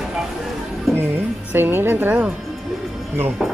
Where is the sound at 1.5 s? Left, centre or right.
Right.